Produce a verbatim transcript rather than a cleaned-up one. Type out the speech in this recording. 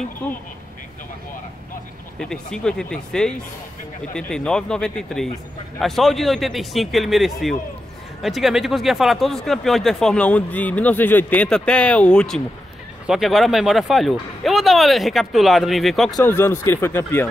oitenta e cinco, oitenta e seis, oitenta e nove, noventa e três. Mas só o de oitenta e cinco que ele mereceu. Antigamente eu conseguia falar todos os campeões da Fórmula um de mil novecentos e oitenta até o último. Só que agora a memória falhou. Eu vou dar uma recapitulada pra mim ver quais são os anos que ele foi campeão.